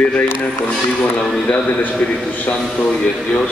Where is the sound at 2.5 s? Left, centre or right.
Left.